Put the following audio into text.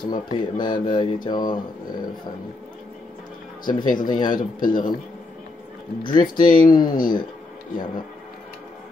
Med GTA 5. Se om det finns någonting här ute på piren. Drifting! Jävlar.